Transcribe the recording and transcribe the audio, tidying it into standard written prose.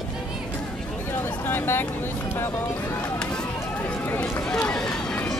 We get all this time back, we lose for foul balls.